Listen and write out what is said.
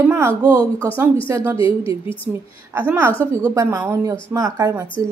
Make I go because hungry sef don dey even dey beat me. I say make I suffer go buy my onions, make I carry my two.